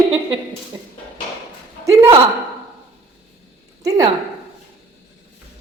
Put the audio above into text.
ತಿನ್ನು ತಿನ್ನು.